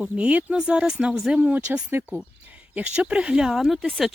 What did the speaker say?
Помітно зараз на озимому часнику. Якщо приглянутися,